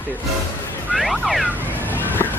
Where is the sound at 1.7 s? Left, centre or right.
Left.